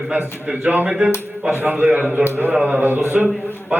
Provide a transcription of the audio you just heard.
Mescittir, camidir. Başkanımıza yardımcı olacaklar. Allah razı olsun.